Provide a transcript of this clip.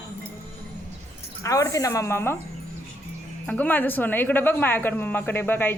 आवडते ना मम्मा मग? अगं माझं सोनं, इकडं बघ, माझ्याकडे, मम्माकडे बघायची.